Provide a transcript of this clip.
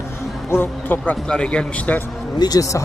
Bu topraklara gelmişler. Nice.